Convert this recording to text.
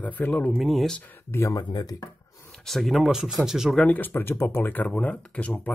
De fet, l'alumini és diamagnètic. Seguint amb les substàncies orgàniques, per exemple, el policarbonat, que és un plàstic.